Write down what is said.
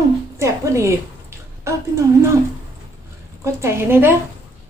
แซ่บพอดี เออ พี่น้อง พี่น้อง กดใจให้แหน่เด้อ